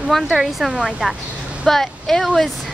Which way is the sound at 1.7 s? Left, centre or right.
Centre.